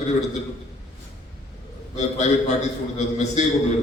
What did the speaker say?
എടുത്തിട്ട് private parties കൊണ്ട് message കൊണ്ടുവരും.